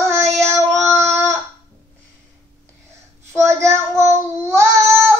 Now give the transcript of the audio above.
يرى. صدق الله.